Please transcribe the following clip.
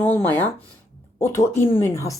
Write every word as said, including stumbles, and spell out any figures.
Olmayan otoimmün hastalık.